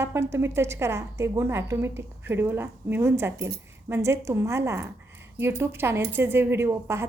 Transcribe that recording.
पण तुम्ही टच करा, ते गुण ॲटोमॅटिक व्हिडिओला मिळून जातील. म्हणजे तुम्हाला यूट्यूब चॅनेलचे जे व्हिडिओ पाहत.